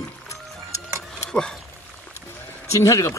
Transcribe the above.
哇，今天这个。